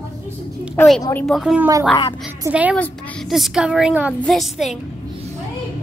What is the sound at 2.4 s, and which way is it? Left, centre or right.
Speech, centre.